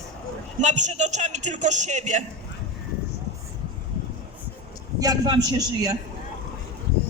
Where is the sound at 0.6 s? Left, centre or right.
Right.